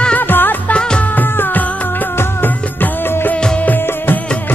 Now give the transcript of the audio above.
बातां।